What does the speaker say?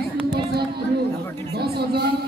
10,000।